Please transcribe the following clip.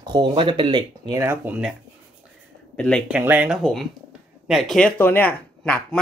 โครงก็จะเป็นเหล็กนี้นะครับผมเนี่ย เป็นเหล็กแข็งแรงครับผม เนี่ยเคสตัวเนี้ยหนัก